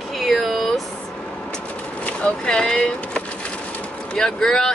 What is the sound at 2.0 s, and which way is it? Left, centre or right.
Speech, left.